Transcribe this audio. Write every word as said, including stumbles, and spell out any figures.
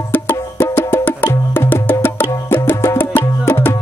(no speech)